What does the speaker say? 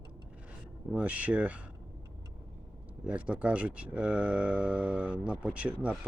Вона ще, як то кажуть, на